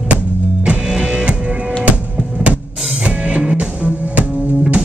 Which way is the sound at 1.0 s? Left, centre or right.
Centre.